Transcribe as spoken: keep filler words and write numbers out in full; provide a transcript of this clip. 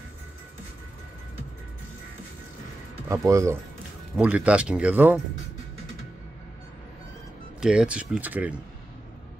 Από εδώ. Multitasking εδώ. Και έτσι split screen.